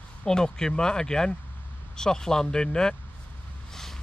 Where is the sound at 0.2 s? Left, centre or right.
Centre.